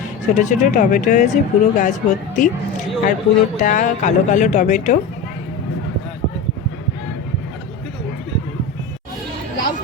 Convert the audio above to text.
ছোট ছোট টমেটো হয়েছে, পুরো গাছ ভর্তি, আর পুরোটা কালো কালো টমেটো।